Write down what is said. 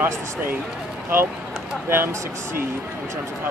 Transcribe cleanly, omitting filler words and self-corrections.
Across the state, help them succeed in terms of how.